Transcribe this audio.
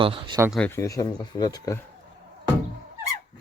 Sianko jej przyniesiemy za chwileczkę.